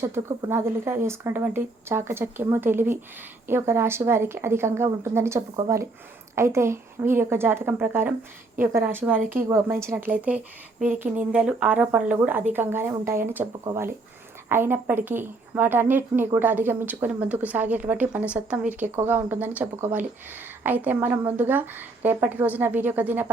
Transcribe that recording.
భవిష్యత్తుకు పునాదులుగా వేసుకున్నటువంటి చాకచక్యము, తెలివి ఈ యొక్క రాశి వారికి అధికంగా ఉంటుందని చెప్పుకోవాలి. అయితే వీరి యొక్క జాతకం ప్రకారం ఈ యొక్క రాశి వారికి గమనించినట్లయితే వీరికి నిందలు, ఆరోపణలు కూడా అధికంగానే ఉంటాయని చెప్పుకోవాలి. అయినప్పటికీ వాటన్నిటిని కూడా అధిగమించుకొని ముందుకు సాగేటువంటి మనస్తత్వం వీరికి ఎక్కువగా ఉంటుందని చెప్పుకోవాలి. అయితే మనం ముందుగా రేపటి రోజున వీరి యొక్క దిన.